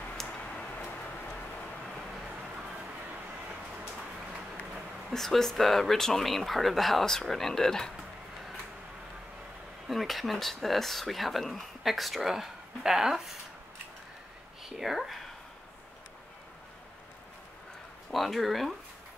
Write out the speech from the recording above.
This was the original main part of the house where it ended. Then we come into this, we have an extra bath here. Laundry room.